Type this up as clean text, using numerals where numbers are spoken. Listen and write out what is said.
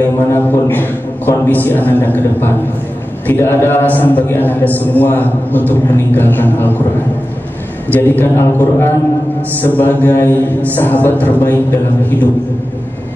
Bagaimanapun kondisi Ananda ke depan, tidak ada alasan bagi Ananda semua untuk meninggalkan Al-Quran. Jadikan Al-Quran sebagai sahabat terbaik dalam hidup.